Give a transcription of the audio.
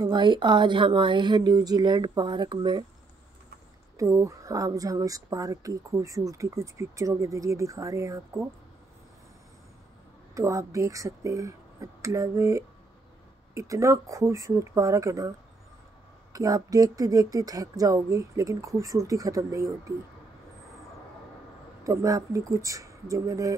तो भाई आज हम आए हैं New Zealand park में। तो आज हम इस पार्क की खूबसूरती कुछ पिक्चरों के ज़रिए दिखा रहे हैं आपको। तो आप देख सकते हैं, मतलब इतना खूबसूरत पार्क है ना कि आप देखते देखते थक जाओगे, लेकिन खूबसूरती ख़त्म नहीं होती। तो मैं अपनी कुछ जो मैंने।